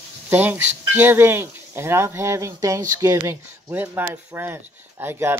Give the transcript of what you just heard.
Thanksgiving, and I'm having Thanksgiving with my friends. I got